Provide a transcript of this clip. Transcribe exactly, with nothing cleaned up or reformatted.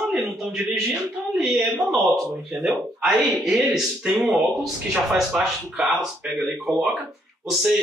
Ali, não estão dirigindo, estão ali, é monótono, entendeu? Aí eles têm um óculos que já faz parte do carro, você pega ali e coloca. Você